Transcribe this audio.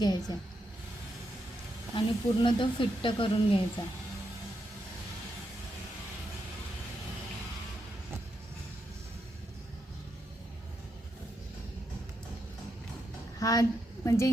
घ्यायचा आणि पूर्ण तो फिट्ट करून घ्यायचा. हा म्हणजे.